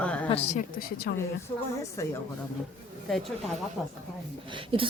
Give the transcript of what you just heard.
Patrzcie, jak to się ciągnie. 수고했어요, 그러면. 대출 다 갚아서 다행이다. I to